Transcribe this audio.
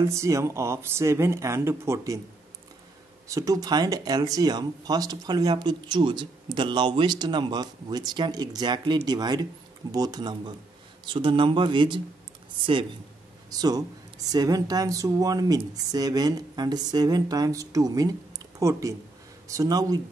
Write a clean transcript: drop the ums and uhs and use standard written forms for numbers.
LCM of 7 and 14. So to find LCM, first of all we have to choose the lowest number which can exactly divide both number. So the number is 7. So 7 times 1 mean 7 and 7 times 2 mean 14. So now we